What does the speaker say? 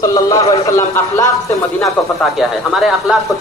सल्लल्लाहु अलैहि वसल्लम अखलाक से मदीना को फतह किया है। हमारे अखलाक को।